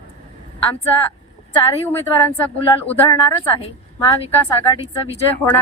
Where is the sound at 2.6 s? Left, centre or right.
Centre.